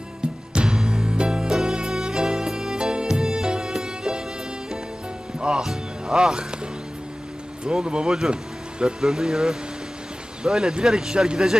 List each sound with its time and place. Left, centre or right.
0.5 s music: centre
5.6 s music: centre
7.6 s speech: centre